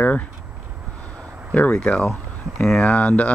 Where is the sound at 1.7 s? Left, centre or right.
Centre.